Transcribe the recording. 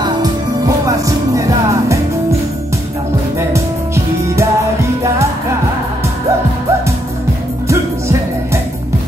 고맙습니다. 나 몰래 기다리다가 둘, 셋.